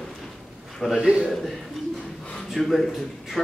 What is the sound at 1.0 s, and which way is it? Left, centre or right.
Speech, right.